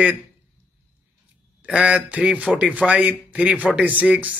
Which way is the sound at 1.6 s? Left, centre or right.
Centre.